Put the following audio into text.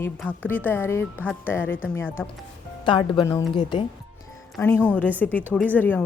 भाकरी तयार आहे, भात तयार आहे, तर मी आता ताट बनवून घेते. आणि हो, रेसिपी थोडी जरी आवडली.